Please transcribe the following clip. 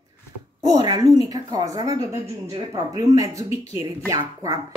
Ora l'unica cosa, vado ad aggiungere proprio un mezzo bicchiere di acqua.